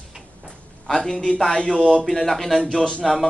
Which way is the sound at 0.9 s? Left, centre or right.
Centre.